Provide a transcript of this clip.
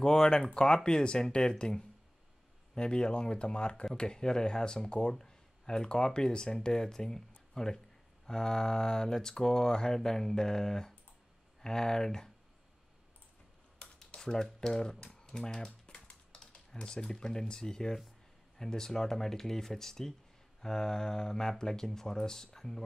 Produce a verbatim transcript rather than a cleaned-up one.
Go ahead and copy this entire thing, maybe along with the marker. Okay, here I have some code. I'll copy this entire thing. All right, uh, let's go ahead and uh, add Flutter map as a dependency here, and this will automatically fetch the uh, map plugin for us. And